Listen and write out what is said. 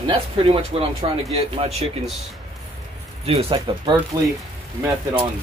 And that's pretty much what I'm trying to get my chickens to do. It's like the Berkeley method on